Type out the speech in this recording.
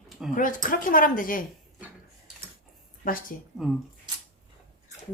응. 그렇게 말하면 되지. 맛있지? 응.